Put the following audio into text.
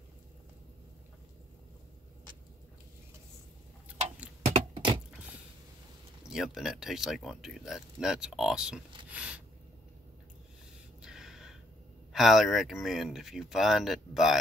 Yep, and that tastes like one too. That's awesome. Highly recommend. If you find it, buy